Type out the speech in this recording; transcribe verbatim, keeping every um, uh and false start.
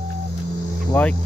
Like,